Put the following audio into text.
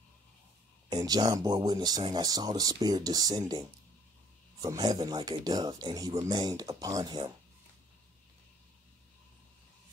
And John bore witness, saying, I saw the Spirit descending from heaven like a dove, and he remained upon him.